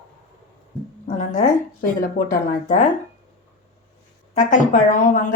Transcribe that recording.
ஆனாங்க இப்போ இதில் போட்டுடலாம். இதை தக்காளி பழம், வெங்காயம்.